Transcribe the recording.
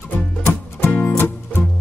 (no speech)